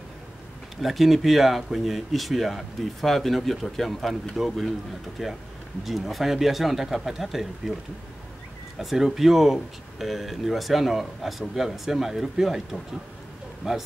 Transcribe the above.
Lakini pia kwenye ishu ya vifaa vinavyotokea, mfano vidogo hivi vinatokea mjini, wafanyabiashara wanataka apate hata LPO tu. Sasa LPO niliwasiliana na Asogawa, anasema LPO haitoki.